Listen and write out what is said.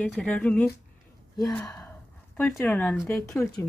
제라늄이 이야, 뻘줄은 하는데 키울 줄.